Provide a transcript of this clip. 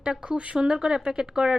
এটা খুব সুন্দর করে প্যাকেট করার।